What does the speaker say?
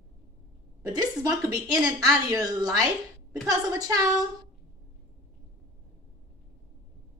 But this is one could be in and out of your life because of a child.